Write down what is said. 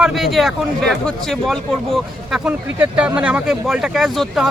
পারবে যে এখন ব্যাট হচ্ছে, বল করব, এখন ক্রিকেটটা মানে আমাকে বলটা ক্যাচ ধরতে হবে।